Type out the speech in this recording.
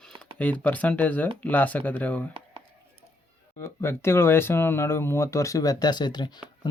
5% loss ಆಕತ್ರಿ ಅವಾಗ. ವ್ಯಕ್ತಿಗಳ ವಯಸ್ಸಿನ ನಡುವೆ 30 ವರ್ಷ ವ್ಯತ್ಯಾಸ ಐತ್ರಿ.